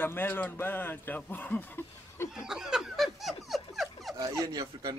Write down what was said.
Watermelon bana na chapo. Ah, hiyo ni African.